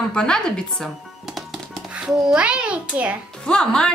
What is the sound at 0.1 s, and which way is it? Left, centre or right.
Speech, centre.